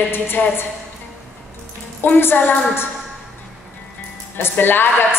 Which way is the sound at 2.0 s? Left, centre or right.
Left.